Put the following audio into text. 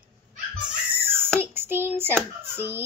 16 Sensi.